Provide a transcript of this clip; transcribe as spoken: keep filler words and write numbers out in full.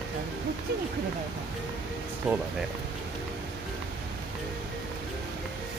こっちに来ればよかった。そうだね。